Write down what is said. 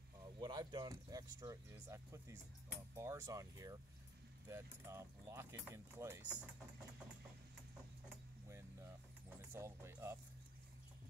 What I've done extra is I put these bars on here that lock it in place when it's all the way up.